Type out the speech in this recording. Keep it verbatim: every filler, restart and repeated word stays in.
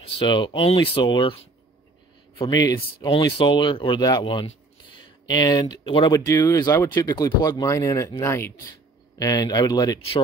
So only solar. For me, it's only solar or that one. And what I would do is I would typically plug mine in at night, and I would let it charge.